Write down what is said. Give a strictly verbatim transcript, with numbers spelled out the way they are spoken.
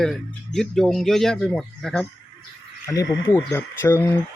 ยึดโยงเยอะแยะไปหมดนะครับ อันนี้ผมพูดแบบเชิง